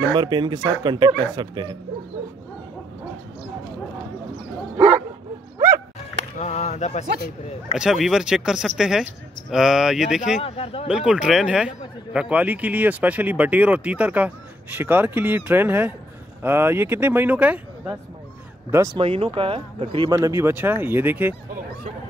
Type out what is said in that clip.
Number पे इनके साथ कांटेक्ट कर सकते हैं। अच्छा वीवर चेक कर सकते हैं, ये देखिए बिल्कुल ट्रेन है रखवाली के लिए, स्पेशली बटेर और तीतर का शिकार के लिए ट्रेन है। ये कितने महीनों का है? 10 महीनों का है तकरीबन अभी बच्चा है। ये देखिए।